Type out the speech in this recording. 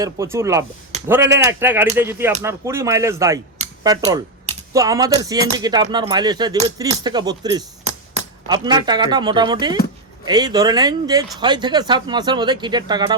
প্রচুর লাভ। ধরে নেন একটা গাড়িতে যদি আপনার 20 মাইলেজ দেয় পেট্রোল, তো আমাদের সিএনজি কিটা আপনার মাইলেজটা দেবে 30 থেকে 32। আপনার টাকাটা মোটামুটি এই ধরে নেন যে 6 থেকে 7 মাসের মধ্যে কিটের টাকাটা।